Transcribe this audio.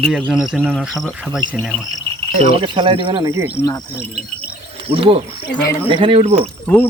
দুই একজন আছে না, সবাই চেনে আমার। আমাকে ফেলাই দিবে না নাকি? না, ফেলে দিবে। উঠবো? এখানেই উঠবো?